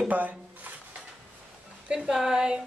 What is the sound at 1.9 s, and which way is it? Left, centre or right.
Speech, centre.